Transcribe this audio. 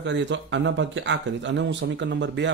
કરીએ તો આના ભાગ્યા આ કરીએ તો આને હું સમીકરણ નંબર 2.